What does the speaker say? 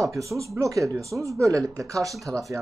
Yapıyorsunuz? Bloke ediyorsunuz. Böylelikle karşı taraf yani.